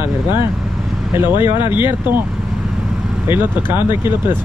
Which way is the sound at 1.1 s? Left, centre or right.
Right.